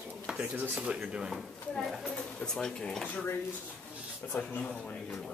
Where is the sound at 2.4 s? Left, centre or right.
Centre.